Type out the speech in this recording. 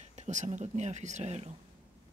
Tego samego dnia w Izraelu.